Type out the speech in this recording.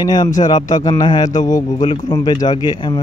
इन्हें हमसे राब्ता करना है तो वो गूगल क्रोम पे जाके।